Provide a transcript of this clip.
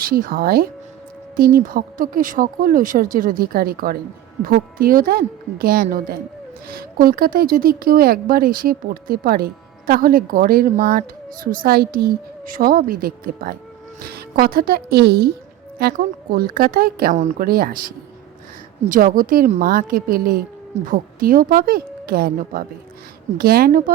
হয়, তিনি ভক্তকে সকল ঐশ্বর্যের অধিকারী করেন, ভক্তিও দেন, জ্ঞানও দেন। কলকাতায় যদি কেউ একবার এসে পড়তে পারে, তাহলে গড়ের মাঠ, সোসাইটি সবই দেখতে পায়। কথাটা এই, এখন কলকাতায় কেমন করে আসি? জগতের মাকে পেলে ভক্তিও পাবে, জ্ঞানও পাবে, জ্ঞানও পাবে।